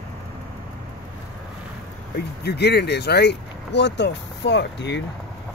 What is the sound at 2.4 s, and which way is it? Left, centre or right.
Speech, left.